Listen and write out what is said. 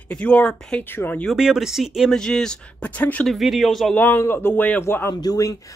If you are a Patreon, you'll be able to see images, potentially videos along the way of what I'm doing.